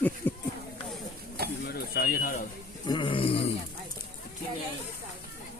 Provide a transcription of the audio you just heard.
ဒီမှာတော့စာရေးထားတာ။